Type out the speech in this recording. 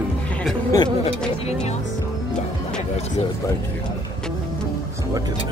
Anything else? No, that's good. Thank you. Look at